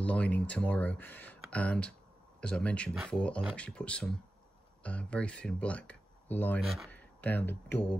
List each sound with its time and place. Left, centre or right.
0.0 s speech: centre